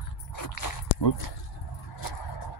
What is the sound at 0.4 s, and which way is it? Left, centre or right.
Biting, left.